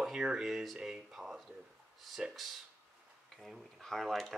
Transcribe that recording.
Here is a positive 6. Okay, we can highlight